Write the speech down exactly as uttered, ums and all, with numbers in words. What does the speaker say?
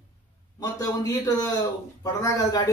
ಮತ್ತು ಒಂದು ಈಟ ಪಡೆದಾಗ ಗಾಡಿ.